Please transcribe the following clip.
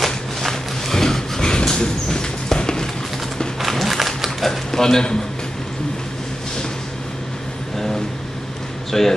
Oh, never mind. So yeah.